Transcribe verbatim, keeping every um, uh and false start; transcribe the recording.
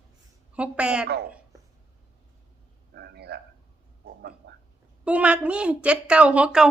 หกแปด เก้าเออนี่แหละผมมันมา ปูมักมีเจ็ดเก้าหกเก้า